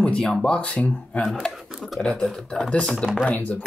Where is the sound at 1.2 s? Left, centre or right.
Centre.